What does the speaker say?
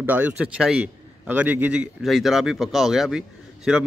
डाल, उससे अच्छा ही। अगर ये गिज सही तरह भी पक्का हो गया अभी सिर्फ।